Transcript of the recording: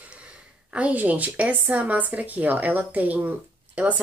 Aí, gente, essa máscara aqui, ó, ela